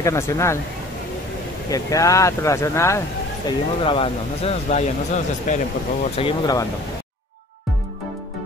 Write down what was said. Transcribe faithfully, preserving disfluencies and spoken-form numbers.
Nacional, el Teatro Nacional. Seguimos grabando, no se nos vayan, no se nos esperen, por favor, seguimos grabando.